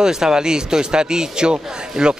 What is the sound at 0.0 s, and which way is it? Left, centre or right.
A man's voice, right.